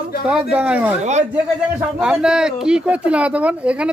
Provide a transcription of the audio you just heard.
সব ডাঙায় মাছ। আমরা কি করছিলাম এতক্ষণ এখানে?